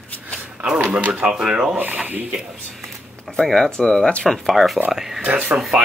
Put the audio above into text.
I don't remember talking at all about kneecaps. I think that's from Firefly. That's from